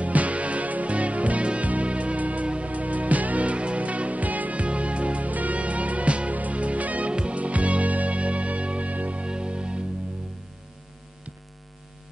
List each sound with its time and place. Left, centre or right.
0.0 s music: right